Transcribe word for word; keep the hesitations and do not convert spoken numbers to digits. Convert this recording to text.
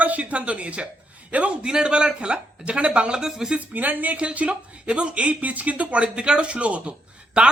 সিদ্ধান্ত নিয়েছে। এবং দিনের বেলার খেলা, যেখানে বাংলাদেশ বেশি স্পিনার নিয়ে খেলছিল এবং এই পিচ কিন্তু পরের দিকে আরো স্লো হতো। তার।